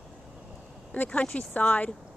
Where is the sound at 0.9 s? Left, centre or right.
Left.